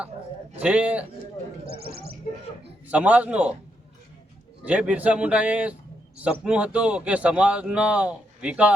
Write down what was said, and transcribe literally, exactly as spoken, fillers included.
જે સમાજનો જે બિરસા મુંડાએ સપનું હતું કે સમાજનો વિકાસ.